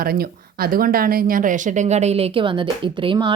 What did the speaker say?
പറഞ്ഞു. അതുകൊണ്ടാണ് ഞാൻ റേഷൻ കടയിലേക്ക് വന്നത്. ഇത്രയും.